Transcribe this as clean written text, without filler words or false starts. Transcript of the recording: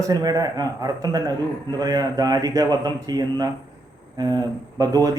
സിനിമയുടെ അർത്ഥം തന്നെ ഒരു എന്താ പറയുക, ദാരികവധം ചെയ്യുന്ന ഭഗവതി.